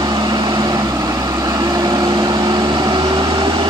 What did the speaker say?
(no speech)